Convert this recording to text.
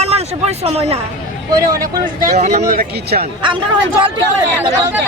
মানুষের পরিশ্রম হয় না। এখন আপনারা কি চান? আমরা ওখানে জল ঠিক করে।